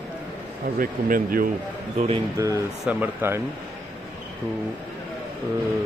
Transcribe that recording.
I recommend you during the summertime to